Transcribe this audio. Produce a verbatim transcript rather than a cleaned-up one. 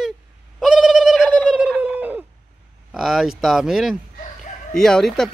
Ahí está, miren. Y ahorita